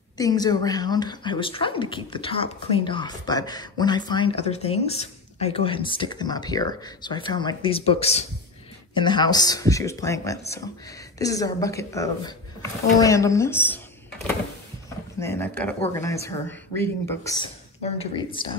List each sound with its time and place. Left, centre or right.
0.2 s a woman's voice: centre
15.1 s a woman's voice: centre